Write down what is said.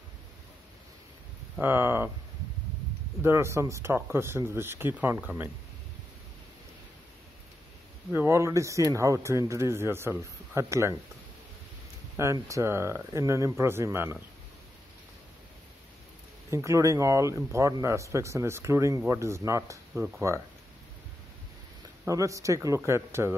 There are some stock questions which keep on coming. We've already seen how to introduce yourself at length and in an impressive manner, including all important aspects and excluding what is not required. Now let's take a look at the